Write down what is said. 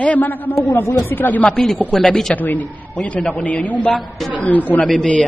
Maana kama huku unavuliwa si kila Jumapili kwenda bicha tuendi. Wenyewe tuenda kwenye hiyo nyumba, kuna bembea.